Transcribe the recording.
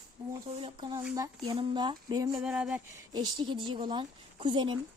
Bu motovlog kanalında yanımda benimle beraber eşlik edecek olan kuzenim.